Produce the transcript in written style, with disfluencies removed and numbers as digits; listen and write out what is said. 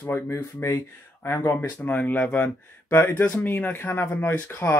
The right move for me. I am going to miss the 911, but it doesn't mean I can't have a nice car.